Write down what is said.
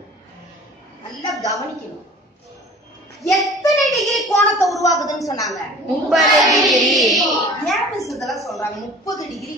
நல்லா கவனிக்கணும். எத்தனை டிகிரி கோணத்தை உருவாக்குதுன்னு சொன்னாங்க? 30 டிகிரி. ஏன் மிஸ் இதெல்லாம் சொல்றாங்க? 30 டிகிரி.